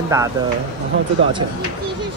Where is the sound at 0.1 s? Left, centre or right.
Centre.